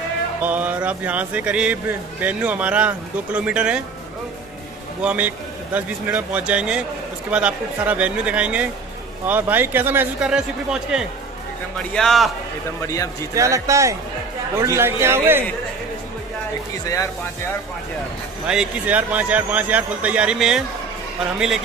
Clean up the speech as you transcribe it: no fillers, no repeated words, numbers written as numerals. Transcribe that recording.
और अब यहाँ से करीब वेन्यू हमारा 2 किलोमीटर है, वो हम एक 10-20 मिनट में पहुँच जाएंगे। उसके बाद आपको सारा वेन्यू दिखाएंगे। और भाई कैसा महसूस कर रहे हैं शिवपुरी पहुँच के? एकदम बढ़िया, एकदम बढ़िया। अब जीतना क्या लगता है गोल्ड लेके आओगे? 21,000, 5,000, 5,000। भाई 21,000, 5,000, 5,000 फुल तैयारी में है और हम ही लेके।